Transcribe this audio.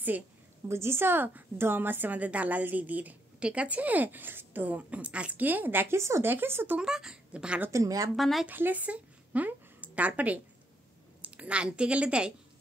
বুঝিস, দম আছে আমাদের দালাল দিদির, ঠিক আছে? তো আজকে দেখিছো তোমরা যে ভারতের ম্যাপ বানায় ফেলেছে। তারপরে নামতে গেলে দেয়।